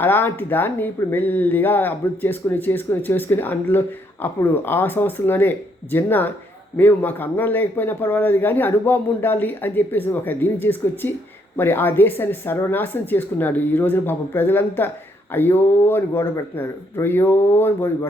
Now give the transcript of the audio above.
అలాంటి దాన్ని ఇప్పుడు మెల్లిగా అభివృద్ధి చేసుకుని చేసుకుని చేసుకుని అందులో అప్పుడు ఆ సంవత్సరంలోనే జిన్నా మేము మాకు అన్నం లేకపోయినా పర్వాలేదు కానీ అణుబాంబు ఉండాలి అని చెప్పేసి ఒక దీన్ని చేసుకొచ్చి మరి ఆ దేశాన్ని సర్వనాశనం చేసుకున్నాడు. ఈ రోజున పాపం ప్రజలంతా అయ్యో అని గోడ పెడుతున్నారు, రొయ్యో అని.